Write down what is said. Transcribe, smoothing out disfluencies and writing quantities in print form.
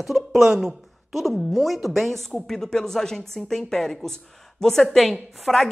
É tudo plano, tudo muito bem esculpido pelos agentes intempéricos. Você tem